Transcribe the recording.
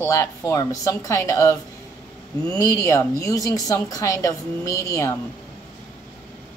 Platform, some kind of medium, using some kind of medium.